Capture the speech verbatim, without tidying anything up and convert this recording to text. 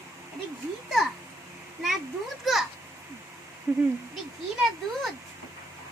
এটা ঘি তো না দুধ গো? এটা ঘি না দুধ?